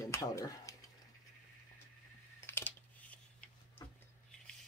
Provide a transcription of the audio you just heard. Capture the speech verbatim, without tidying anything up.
Powder.